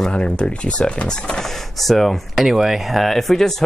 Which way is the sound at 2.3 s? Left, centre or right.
Centre.